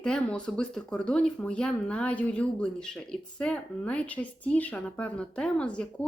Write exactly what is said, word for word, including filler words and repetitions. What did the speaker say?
Тема особистих кордонів моя найулюбленіша, і це найчастіша, напевно, тема, з якою